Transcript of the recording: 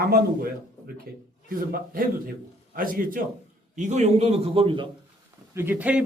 감아놓은 거예요. 이렇게. 그래서 막 해도 되고. 아시겠죠? 이거 용도는 그겁니다. 이렇게 테이프.